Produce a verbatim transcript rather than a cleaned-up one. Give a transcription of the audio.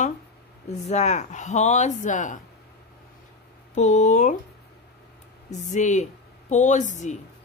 Rosa, rosa. Por, Z, pose.